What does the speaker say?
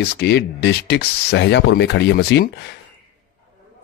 के डिस्ट्रिक्ट शाहजहांपुर में खड़ी है मशीन।